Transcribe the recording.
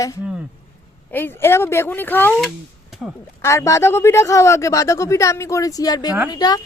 এই দেখো বেগুনি খাও, আর বাঁধাকপিটা খাও আগে। বাঁধাকপিটা আমি করেছি, আর বেগুনিটা।